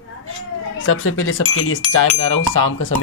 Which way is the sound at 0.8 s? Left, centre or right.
Left.